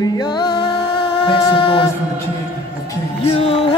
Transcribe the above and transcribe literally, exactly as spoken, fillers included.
Make some noise for the King of Kings. You.